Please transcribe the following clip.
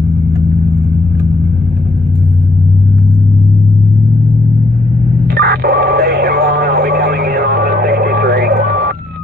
Station 1, I'll be coming in off of 63.